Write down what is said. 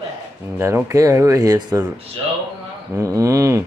I don't care who it hits, does it? So Mm-mm.